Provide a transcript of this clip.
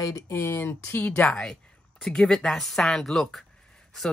In tea dye to give it that sand look. So